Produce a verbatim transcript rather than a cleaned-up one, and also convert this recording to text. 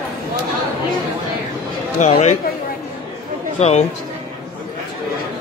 All right. So.